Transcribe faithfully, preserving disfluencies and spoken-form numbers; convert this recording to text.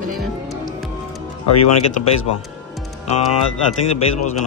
Banana. Or you want to get the baseball? Uh, I think the baseball is gonna.